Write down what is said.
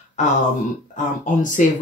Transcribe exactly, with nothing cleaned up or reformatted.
um, um, unsavory.